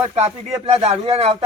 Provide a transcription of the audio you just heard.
કાપી દઈએ પેલા દારૂડિયાને આવતા.